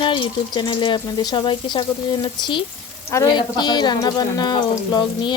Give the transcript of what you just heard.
YouTube চ্যানেলে আপনাদের সবাইকে স্বাগত জানাচ্ছি। আরও একটি রান্নাবান্না ও ব্লগ নিয়ে।